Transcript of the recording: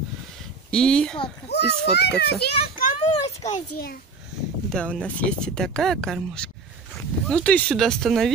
И сфоткаться. Да, у нас есть и такая кормушка. Ну ты сюда становись.